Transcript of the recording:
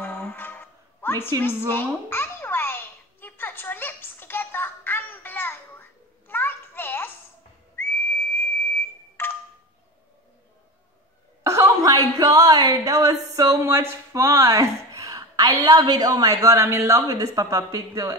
Making room. Anyway, you put your lips together and blow. Like this. Oh my god, that was so much fun. I love it. Oh my god, I'm in love with this Peppa Pig though.